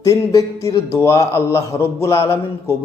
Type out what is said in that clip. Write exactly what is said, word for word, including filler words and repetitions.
তিন ব্যক্তির দোয়া আল্লাহ রাব্বুল আলামিন কবুল।